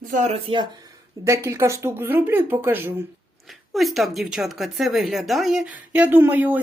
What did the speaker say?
Зараз я декілька штук зроблю і покажу. Ось так, дівчатка, це виглядає. Я думаю, ось.